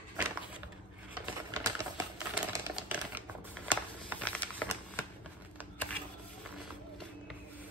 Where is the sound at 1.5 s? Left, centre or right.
Centre.